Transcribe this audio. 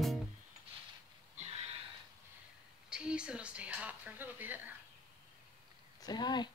Tea so it'll stay hot for a little bit. Say hi.